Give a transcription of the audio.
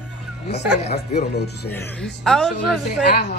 You said I still don't know what you're saying. I was trying to say.